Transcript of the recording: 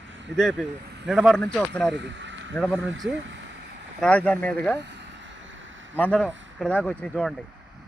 ఇదే నిడమర్రు నుంచి వస్తున్నారు. ఇది నిడమర్రు నుంచి రాజధాని మీదుగా మందడం ఇక్కడ దాకా వచ్చినాయి చూడండి.